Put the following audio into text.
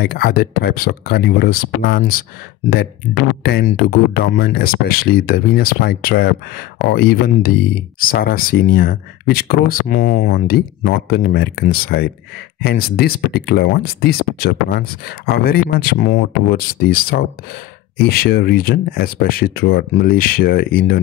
Like other types of carnivorous plants that do tend to go dormant, especially the Venus flytrap or even the Sarracenia, which grows more on the Northern American side. Hence, these particular ones, these pitcher plants, are very much more towards the South Asia region, especially throughout Malaysia,